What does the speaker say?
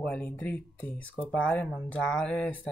Uguali, dritti, scopare, mangiare, stare.